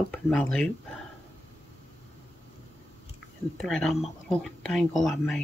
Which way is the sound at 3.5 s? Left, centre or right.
Centre.